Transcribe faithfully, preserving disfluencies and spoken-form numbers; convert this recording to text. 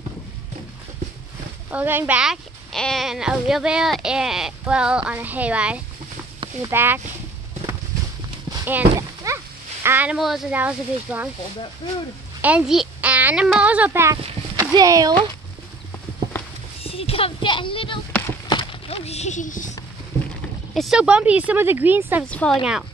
We're going back and a wheelbarrow and, well, on a hayride in the back. And animals, and that was a big bump. Hold that food. And the animals are back there. She got that little. It's so bumpy, some of the green stuff is falling out.